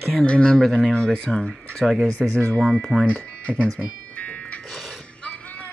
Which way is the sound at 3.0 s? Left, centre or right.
Centre.